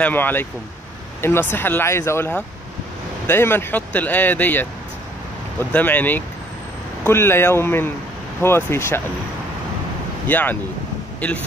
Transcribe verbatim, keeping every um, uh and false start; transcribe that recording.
السلام عليكم. النصيحة اللي عايز أقولها، دايما حط الآية ديت قدام عينيك، كل يوم هو في شأن. يعني.